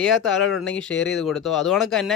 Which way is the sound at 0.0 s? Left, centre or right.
Centre.